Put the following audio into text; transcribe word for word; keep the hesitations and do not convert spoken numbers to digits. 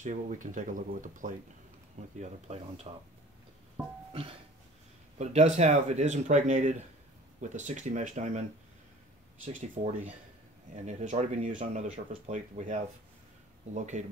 See what we can take a look at with the plate, with the other plate on top. But it does have, it is impregnated with a sixty mesh diamond, sixty forty, and it has already been used on another surface plate that we have located.